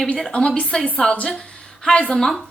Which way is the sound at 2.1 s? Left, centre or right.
Centre.